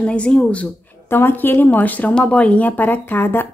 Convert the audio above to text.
Em uso. Então, aqui ele mostra uma bolinha para cada.